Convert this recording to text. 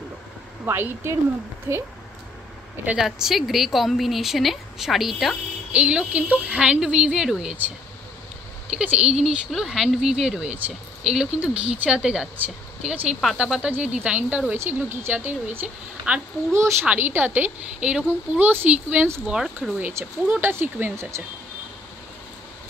হোয়াইটের মধ্যে এটা যাচ্ছে গ্রে কম্বিনেশনে শাড়িটা। এইগুলো কিন্তু হ্যান্ড উইভে রয়েছে, ঠিক আছে? এই জিনিসগুলো হ্যান্ড উইভে রয়েছে, এগুলো কিন্তু ঘিচাতে যাচ্ছে, ঠিক আছে? এই পাতা পাতা যে ডিজাইনটা রয়েছে এগুলো ঘিচাতে রয়েছে। আর পুরো শাড়িটাতে এইরকম পুরো সিকোয়েন্স ওয়ার্ক রয়েছে, পুরোটা সিকোয়েন্স আছে।